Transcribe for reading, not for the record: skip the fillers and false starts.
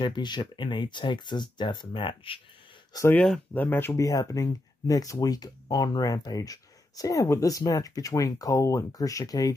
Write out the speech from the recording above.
Championship in a Texas Death Match. So yeah, that match will be happening next week on Rampage. So yeah, with this match between Cole and Christian Cage,